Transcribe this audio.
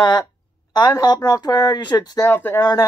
I'm hopping off Twitter. You should stay off the internet.